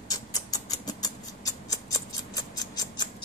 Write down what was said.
(no speech)